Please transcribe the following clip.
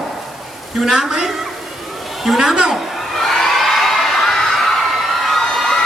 หิวน้ำไหม หิวน้ำเปล่า?